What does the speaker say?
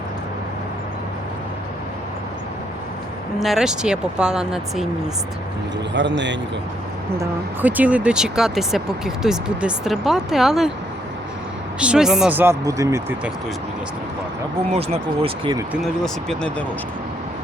Нарешті я попала на цей міст. Ну, тут гарненько. Да. Хотіли дочекатися, поки хтось буде стрибати, але щось. Може, назад будемо йти, та хтось буде стрибати. Або можна когось кинути. Ти на велосипедній дорожці.